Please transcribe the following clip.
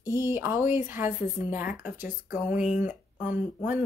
He always has this knack of just going one